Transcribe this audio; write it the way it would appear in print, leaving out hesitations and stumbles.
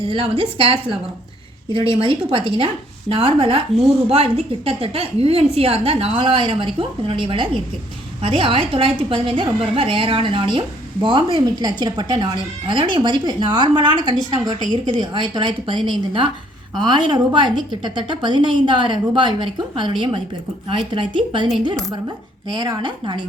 இதெல்லாம் வந்து ஸ்கேர்ஸில் வரும். இதனுடைய மதிப்பு பார்த்தீங்கன்னா நார்மலாக 100 ரூபாயிலிருந்து கிட்டத்தட்ட யூஎன்சியாக இருந்தால் 4000 வரைக்கும் இதனுடைய விலை இருக்குது. அதே 1915 ரொம்ப ரொம்ப ரேரான நாணயம், பாம்பே மின்ட்டில் அச்சிடப்பட்ட நாணயம். அதனுடைய மதிப்பு நார்மலான கண்டிஷன் உங்கள்கிட்ட இருக்குது. 1915னா 1000 ரூபாயிலிருந்து கிட்டத்தட்ட 15,000 ரூபாய் வரைக்கும் அதனுடைய மதிப்பு இருக்கும். 1915 ரொம்ப ரொம்ப ரேரான நாணயம்.